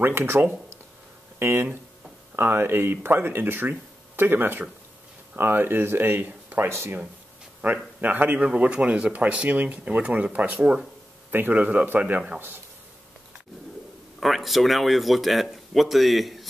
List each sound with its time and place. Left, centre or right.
0.0 s speech: right
1.4 s speech: right
6.7 s speech: right
7.6 s speech: right
14.2 s speech: centre